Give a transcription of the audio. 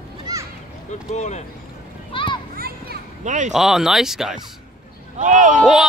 Good corner. Nice. Oh, nice, guys. Oh,